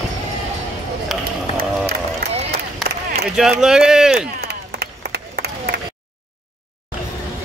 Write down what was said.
Oh. Good job, Logan!